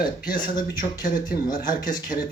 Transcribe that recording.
Evet, piyasada birçok keratin var. Herkes keratin.